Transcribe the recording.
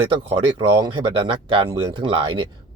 เลยต้องขอเรียกร้องให้บรรดานักการเมืองทั้งหลายเนี่ย